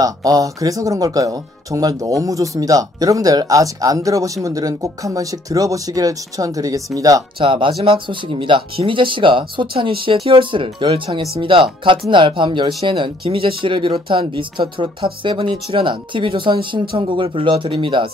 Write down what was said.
아, 그래서 그런 걸까요? 정말 너무 좋습니다. 여러분들 아직 안 들어보신 분들은 꼭 한 번씩 들어보시길 추천드리겠습니다. 자, 마지막 소식입니다. 김희재 씨가 소찬휘 씨의 Tears를 열창했습니다. 같은 날 밤 10시에는 김희재 씨를 비롯한 미스터트롯 탑7이 출연한 TV조선 신청곡을 불러드립니다.